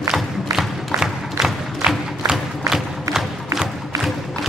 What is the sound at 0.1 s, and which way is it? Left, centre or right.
Music, centre.